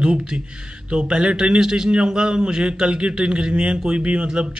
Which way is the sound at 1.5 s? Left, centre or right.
Centre.